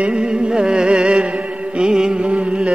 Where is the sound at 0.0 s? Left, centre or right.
Right.